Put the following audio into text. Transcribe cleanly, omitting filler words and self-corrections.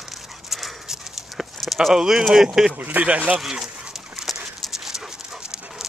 Oh, Lily. Oh, Lily, I love you.